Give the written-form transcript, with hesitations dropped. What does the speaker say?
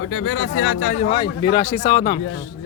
ওইটা 82 আছে ভাই। 82 চাওয়া দাম।